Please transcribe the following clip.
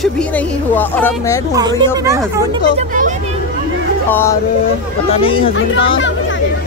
भी नहीं हुआ। और अब मैं ढूंढ रही हूँ अपने हस्बैंड को और पता नहीं हस्बैंड कहाँ।